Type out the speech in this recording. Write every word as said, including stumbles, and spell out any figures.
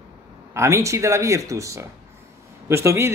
Amici della Virtus, questo video